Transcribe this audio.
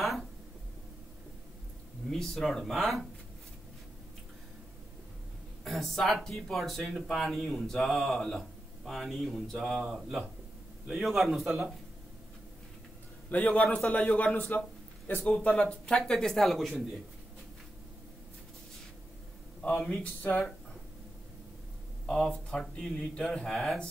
मिश्रणमा 60% पानी हुन्छ। ल, पानी हुन्छ। ल ल, यो गर्नुहोस् त। ल ल, यो गर्नुहोस् त। ल, यो गर्नुहोस्। ल, यसको उत्तर। ल, ठ्याक्कै त्यस्तै खालको क्वेसन दिएँ। A mixture of 30 liter has